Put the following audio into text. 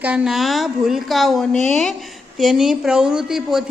ના ભૂલકાઓને તેની પ્રવૃત્તિ પોથી.